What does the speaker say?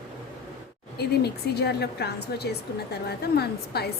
ఇది మిక్సీ జార్లో ట్రాన్స్ఫర్ చేసుకున్న తర్వాత మనం స్పైస్.